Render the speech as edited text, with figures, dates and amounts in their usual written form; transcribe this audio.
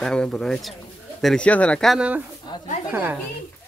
Está buen provecho. Deliciosa la carne, ¿no? Ah, sí.